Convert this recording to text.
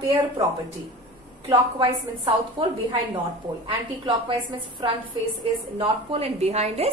Pair property. Clockwise means south pole, behind north pole. Anti-clockwise means front face is north pole and behind is